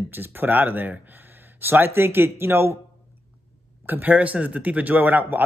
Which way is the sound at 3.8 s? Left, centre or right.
Right.